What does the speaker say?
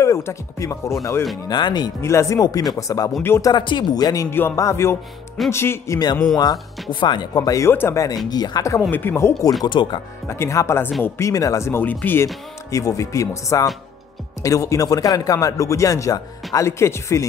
Wewe hutaki kupima korona, wewe ni nani? Ni lazima upime kwa sababu ndio utaratibu, yani ndio ambavyo nchi imeamua kufanya, kwamba yeyote ambaye anaingia, hata kama umepima huko ulikotoka, lakini hapa lazima upime na lazima ulipie hivyo vipimo. Sasa inavyoonekana ni kama Dogo Janja alicatch feeling.